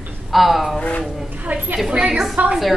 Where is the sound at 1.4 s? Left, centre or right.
Right.